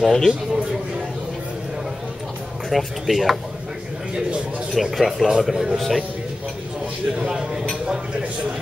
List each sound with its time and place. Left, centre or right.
0.0 s speech: centre
0.3 s a sound: centre
2.7 s speech: centre
4.7 s speech: centre
7.2 s speech: centre